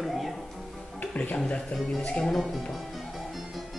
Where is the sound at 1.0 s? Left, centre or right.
Left.